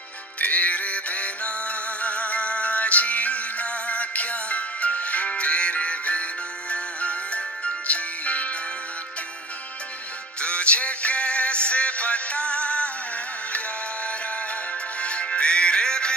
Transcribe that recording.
तेरे बिना जीना क्या, तेरे बिना जीना क्यों, तुझे कैसे बताऊं यारा, तेरे।